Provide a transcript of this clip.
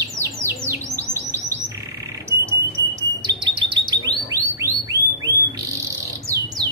(no speech)